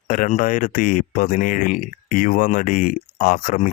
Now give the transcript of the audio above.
2017-ൽ യുവനടി.